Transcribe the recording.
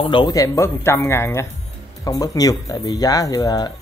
Không đủ thì em bớt 100.000 nha, không bớt nhiều tại vì giá thì.